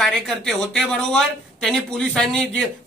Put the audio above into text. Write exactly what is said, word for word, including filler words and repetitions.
कार्यकर्ते होते बरोबर, त्यांनी पोलिसांनी जे.